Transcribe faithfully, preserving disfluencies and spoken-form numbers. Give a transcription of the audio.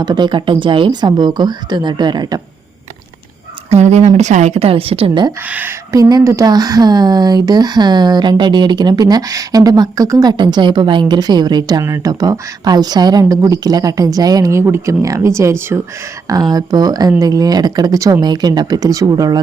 അപ്പോൾ കട്ടൻ ചായയും സംഭവമൊക്കെ തിന്നിട്ട് വരാം കേട്ടോ. അങ്ങനെ നമ്മുടെ ചായയൊക്കെ തിളച്ചിട്ടുണ്ട്. പിന്നെ എന്തുട്ടാ, ഇത് രണ്ടടി അടിക്കണം. പിന്നെ എന്റെ മക്കൾക്കും കട്ടൻ ചായ ഇപ്പോൾ ഭയങ്കര ഫേവറേറ്റ് ആണ് കേട്ടോ. അപ്പോൾ പാൽ ചായ രണ്ടും കുടിക്കില്ല, കട്ടൻ ചായ ആണെങ്കിൽ കുടിക്കും. ഞാൻ വിചാരിച്ചു ഇപ്പോൾ എന്തെങ്കിലും ഇടയ്ക്കിടയ്ക്ക് ചുമയൊക്കെ ഉണ്ട്, അപ്പോൾ ഇത്തിരി ചൂടുള്ള.